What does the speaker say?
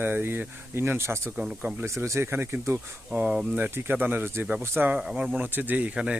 Union স্বাস্থ্য complex রয়েছে। এখানে কিন্তু টিকাদানের যে ব্যবস্থা, আমার মনে হচ্ছে যে এখানে।